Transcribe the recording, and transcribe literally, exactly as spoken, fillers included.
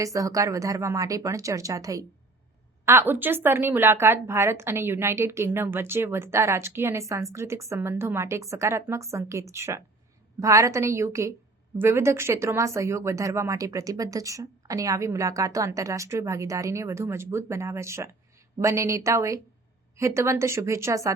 સહકાર વધારવા માટે પણ ચર્ચા થઈ. આ ઉચ્ચ સ્તરની મુલાકાત ભારત અને યુનાઇટેડ કિંગડમ વચ્ચે વધતા રાજકીય અને સાંસ્કૃતિક સંબંધો માટે એક સકારાત્મક સંકેત છે. ભારત અને યુકે વિવિધ ક્ષેત્રોમાં સહયોગ વધારવા માટે પ્રતિબદ્ધ છે અને આવી મુલાકાતો આંતરરાષ્ટ્રીય ભાગીદારીને વધુ મજબૂત બનાવે છે. બંને નેતાઓએ હિતવંત શુભેચ્છા સાથે.